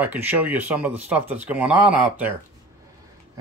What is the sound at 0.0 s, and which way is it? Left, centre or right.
Speech, centre.